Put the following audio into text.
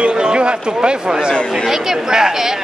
You have to pay for that. I think it broke it.